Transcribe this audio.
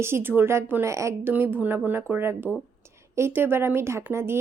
বেশি ঝোল রাখবো না, একদমই ভোনা ভোনা করে রাখবো। এই তো এবার আমি ঢাকনা দিয়ে।